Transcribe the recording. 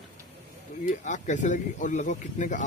तो ये आग कैसे लगी और लगभग कितने का?